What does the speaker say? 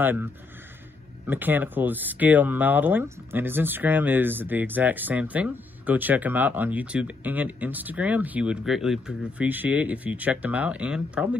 Mechanical Scale Modeling, and his Instagram is the exact same thing. Go check him out on YouTube and Instagram. He would greatly appreciate if you checked him out and probably